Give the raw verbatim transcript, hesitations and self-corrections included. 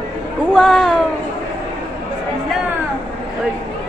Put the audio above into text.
Wow! Uy.